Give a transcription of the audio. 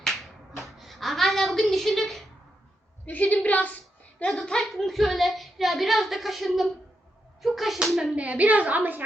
Arkadaşlar bugün düşündük. Düşündüm biraz. Biraz da taktım şöyle. Biraz da kaşındım. Çok kaşındım hem de ya. Biraz ama.